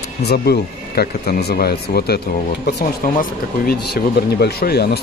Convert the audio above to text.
Забыл, как это называется, вот этого вот. Подсолнечного масла, как вы видите, выбор небольшой, и оно